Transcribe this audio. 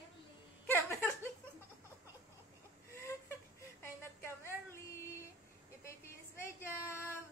Come early. I not come early. If I finish my job.